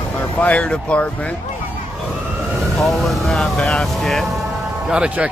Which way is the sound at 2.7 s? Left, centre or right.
Centre.